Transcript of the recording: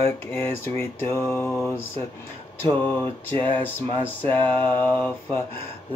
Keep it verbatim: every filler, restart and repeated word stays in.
Is reduced to just myself.